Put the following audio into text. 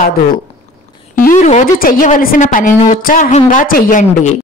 కాదు. ఈ రోజు చెయ్యవలసిన పనిని ఉత్సాహంగా చెయ్యండి.